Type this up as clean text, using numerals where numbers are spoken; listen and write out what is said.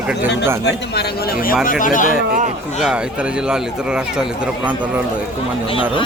Market జరుగుతుంది. ఈ మార్కెట్లో అయితే ఎక్కువగా ఇతర జిల్లాలు, ఇతర రాష్ట్రాలు, ఇతర ప్రాంతాల వాళ్ళు ఎక్కువ మంది ఉన్నారు.